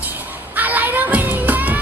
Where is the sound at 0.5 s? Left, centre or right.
Right.